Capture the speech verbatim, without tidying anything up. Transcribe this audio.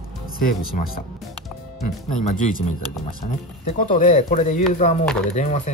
セーブしました。うん、今じゅういちメーター出ましたね。ってことで、これでユーザーモードで電話線。